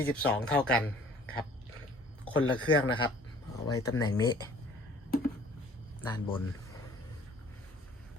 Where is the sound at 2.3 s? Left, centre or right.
Left.